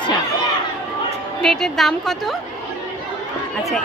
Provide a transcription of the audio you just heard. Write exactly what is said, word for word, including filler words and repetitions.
আচ্ছা, প্লেটের দাম কত? আচ্ছা।